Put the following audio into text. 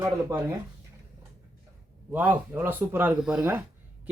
மாடலில் பாருங்கள். வாவ், எவ்வளோ சூப்பராக இருக்குது பாருங்கள்.